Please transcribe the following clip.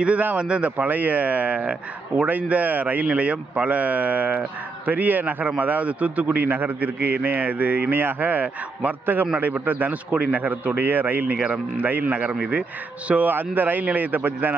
இதுதான் வந்து இந்த பழைய உடைந்த ரயில் நிலையம். பல பெரிய நகரம், அதாவது தூத்துக்குடி நகரத்திற்கு இணையாக வர்த்தகம் நடைபெற்ற தனுஷ்கோடி நகரத்துடைய ரயில் நகரம் இது. ஸோ அந்த ரயில் நிலையத்தை பற்றி தான்.